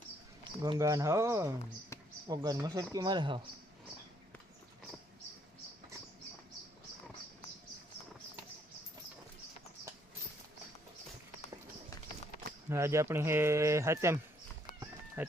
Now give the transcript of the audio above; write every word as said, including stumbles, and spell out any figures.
ગંગાન હો વગર મસરક્યું મારે હાવ. આજે આપણી હે હાતમ.